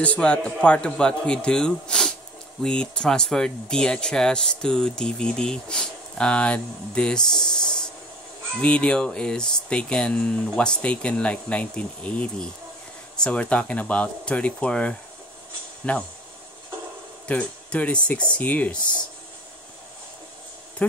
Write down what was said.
Is what a part of what we do. We transferred VHS to DVD. This video was taken like 1980. So we're talking about 34, no, 36 years.